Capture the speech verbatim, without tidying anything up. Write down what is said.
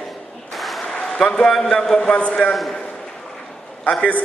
Tuan-tuan dan puan-puan sekalian, akhir.